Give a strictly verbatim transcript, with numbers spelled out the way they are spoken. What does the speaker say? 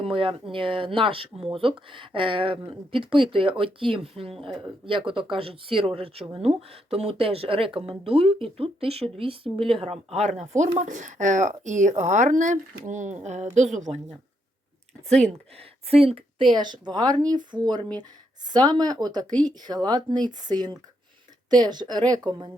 Наш мозок, підпитує оті, як ото кажуть, сіру речовину, тому теж рекомендую. І тут тисяча двісті міліграм. Гарна форма і гарне дозування. Цинк. Цинк теж в гарній формі, саме отакий хелатний цинк. Теж рекомендую.